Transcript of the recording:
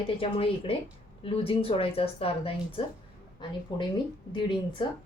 त्याच्यामुळे इकडे लूजिंग सोडायचं असतं अर्धा इंच आणि पुढे मी 1.5 इंच.